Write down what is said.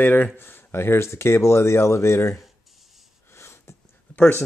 Here's the cable of the elevator. The person